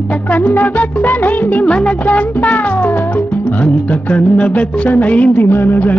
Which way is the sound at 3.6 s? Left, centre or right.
Left.